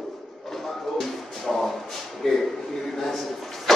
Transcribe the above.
Okay,